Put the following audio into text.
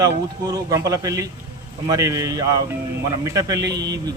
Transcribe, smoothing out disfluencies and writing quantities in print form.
ఊత్కూరు, గంపలపల్లి, మరి మన మిట్టపల్లి ఈ